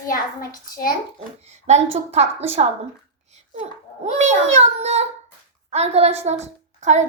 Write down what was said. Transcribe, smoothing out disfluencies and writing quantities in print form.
Yazmak için. Ben çok tatlış aldım. Minyonlu. Arkadaşlar kare.